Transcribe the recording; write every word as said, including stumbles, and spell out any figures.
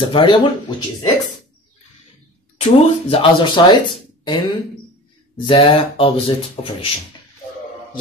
The variable, which is x, to the other side in the opposite operation.